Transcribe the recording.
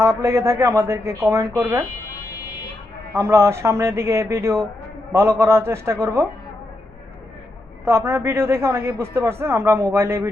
খারাপ লেগে থাকে আমাদেরকে কমেন্ট করবেন, আমরা সামনের দিকে ভিডিও ভালো করার চেষ্টা করব। তো আপনারা ভিডিও দেখে অনেকেই বুঝতে পারছেন আমরা মোবাইলে।